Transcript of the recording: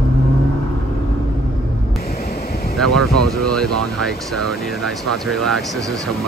That waterfall was a really long hike, so I need a nice spot to relax. This is